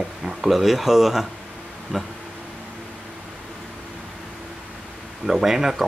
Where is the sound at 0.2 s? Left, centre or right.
Centre.